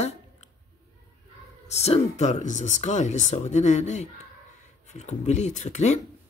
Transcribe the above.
Center in the sky، لسه واخدينها هناك في ال complete، فاكرين؟